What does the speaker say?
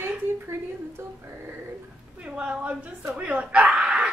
Pretty, pretty little bird. Meanwhile, I'm just over here like, ah!